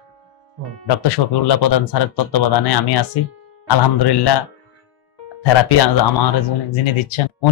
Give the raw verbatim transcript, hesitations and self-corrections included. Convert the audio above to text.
Doctor Shafiullah প্রধান স্যারের তত্ত্বাবধানে আমি আছি। আলহামদুলিল্লাহ, থেরাপি আমার যিনি দিচ্ছেন।